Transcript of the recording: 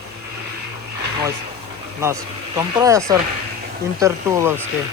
Ось у нас компресор інтертуловський.